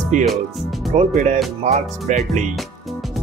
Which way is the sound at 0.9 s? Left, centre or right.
Right.